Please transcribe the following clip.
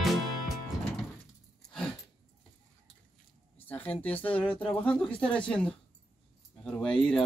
Esta gente está trabajando, ¿qué estará haciendo? Mejor voy a ir a